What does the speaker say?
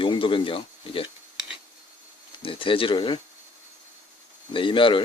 용도 변경, 이게 네, 대지를 네, 임야를.